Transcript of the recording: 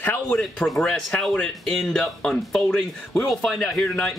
How would it progress? How would it end up unfolding? We will find out here tonight.